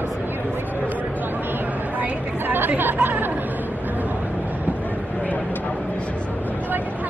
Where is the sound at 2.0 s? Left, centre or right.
Right.